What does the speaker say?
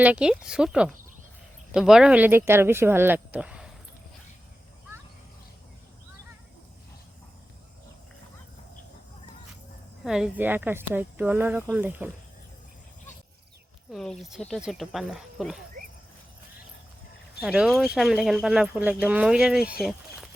কি ছোট তো, বড় হলে দেখতে আরো বেশি ভালো লাগতো। আর এই যে আকাশটা একটু অন্যরকম দেখেন, এই যে ছোট ছোট পানা ফুল। আর ওই সামনে দেখেন পানা ফুল একদম ময়রা রয়েছে।